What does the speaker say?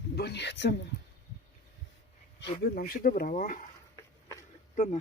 Bo nie chcemy, żeby nam się dobrała do naszych.